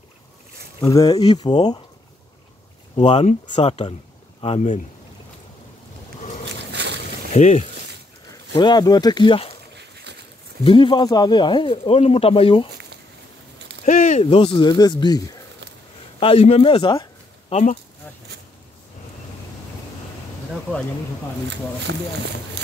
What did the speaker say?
The evil one, Satan. Amen. Hey, kũrĩ andũ etĩkia. Believers are there. Hey, ũyũ nĩ mũtamaiyũ. Hey, those are this big. Ah, imemeza ama? Ndakora nyamũ icio kana nĩ itwara.